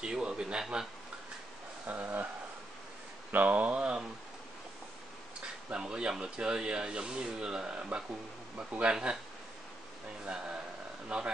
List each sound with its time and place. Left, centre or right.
0.0 s speech: centre
1.9 s speech: right
3.3 s speech: right
5.7 s speech: centre
10.2 s speech: centre